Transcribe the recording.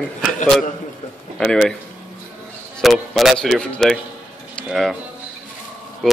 But anyway, so my last video for today.